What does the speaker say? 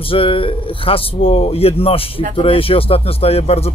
Że hasło jedności, które się ostatnio staje bardzo